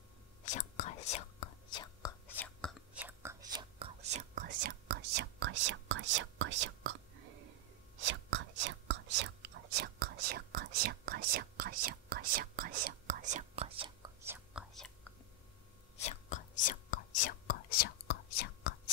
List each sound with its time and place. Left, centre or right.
0.5 s whispering: left; by 7.0 s right
8.0 s whispering: right; by 14.9 s centre
16.0 s whispering: left